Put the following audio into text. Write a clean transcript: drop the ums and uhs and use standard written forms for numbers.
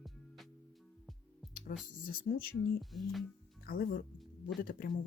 Засмучені, але ви будете прямувати.